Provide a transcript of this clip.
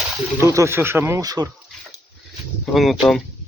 Тут ось ще мусор. Воно там.